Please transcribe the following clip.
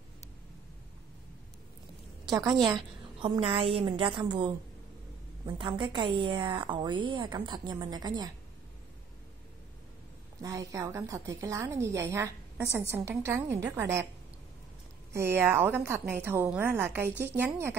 Chào cả nhà, hôm nay mình ra thăm vườn. Mình thăm cái cây ổi cẩm thạch nhà mình nè cả nhà. Đây, cây ổi cẩm thạch thì cái lá nó như vậy ha, nó xanh xanh trắng trắng nhìn rất là đẹp. Thì ổi cẩm thạch này thường á, là cây chiết nhánh nha.